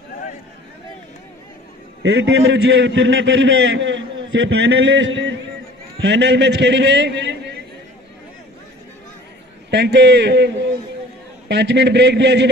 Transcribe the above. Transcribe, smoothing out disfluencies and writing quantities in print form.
ଏଇ ଟିମ୍ରୁ ଯିଏ ଉତ୍ତୀର୍ଣ୍ଣ କରିବ ସେ finalist, final match ଖେଳିବେ। ତାଙ୍କୁ 5 ମିନିଟ୍ ବ୍ରେକ୍ ଦିଆଯିବ।